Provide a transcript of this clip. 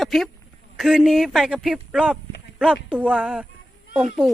กระพริบ คืนนี้ไฟกระพริบรอบรอบตัว องค์ปู่